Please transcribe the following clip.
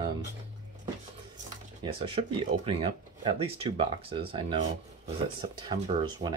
Yeah, so I should be opening up at least two boxes. I know, was it September's when